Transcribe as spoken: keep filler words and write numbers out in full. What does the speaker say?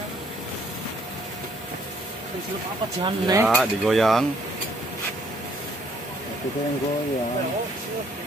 Apa jane? Ya, digoyang. Goyang-goyang.